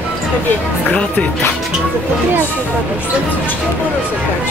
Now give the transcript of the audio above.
Къде? Сградата е там. Какво трябва да се? Всички хора са.